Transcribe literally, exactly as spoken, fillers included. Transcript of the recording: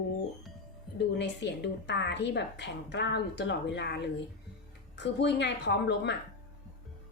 ดูในเสียงดูตาที่แบบแข็งกร้าวอยู่ตลอดเวลาเลย คือพูดง่ายๆพร้อมล้มอ่ะ